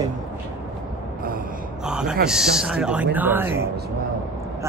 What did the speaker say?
Oh, that is so, I know. As well.